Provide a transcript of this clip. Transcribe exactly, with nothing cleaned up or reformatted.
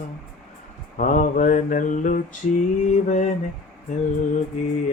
അവനല്ലോ ജീവനെ നൽകിയ.